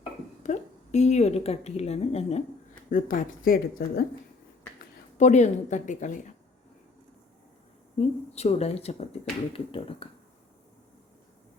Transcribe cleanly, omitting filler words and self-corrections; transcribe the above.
അപ്പോൾ ഈ ഒരു കട്ടിയിലാണ് ഞാൻ ഇത് പരത്തിയെടുത്തത്. പൊടിയൊന്ന് തട്ടിക്കളയാം. ഇനി ചൂടായ ചപ്പാത്തിക്കല്ലിലേക്ക് ഇട്ട് കൊടുക്കാം.